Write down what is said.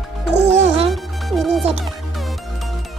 ये है mini jet का।